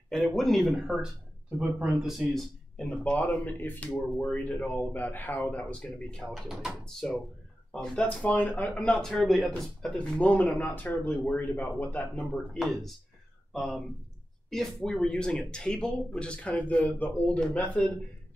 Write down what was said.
And it wouldn't even hurt to put parentheses in the bottom if you were worried at all about how that was going to be calculated. So that's fine. I'm not terribly, at this moment, I'm not terribly worried about what that number is. If we were using a table, which is kind of the older method,